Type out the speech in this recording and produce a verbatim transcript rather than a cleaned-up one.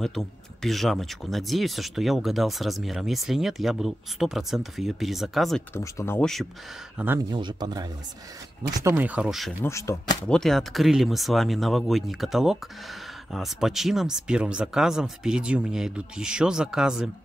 Эту пижамочку. Надеюсь, что я угадал с размером. Если нет, я буду сто процентов ее перезаказывать, потому что на ощупь она мне уже понравилась. Ну что, мои хорошие, ну что, вот и открыли мы с вами новогодний каталог а, с почином, с первым заказом. Впереди у меня идут еще заказы.